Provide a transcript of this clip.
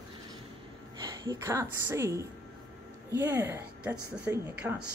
You can't see. Yeah, that's the thing, you can't